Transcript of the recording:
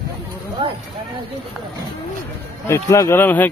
इतना गर्म है।